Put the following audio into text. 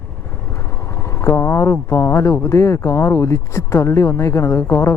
കാറും പാലും ഇതേ കാറ് ഒലിച്ച് തള്ളി വന്നേക്കണത്. കാറ്.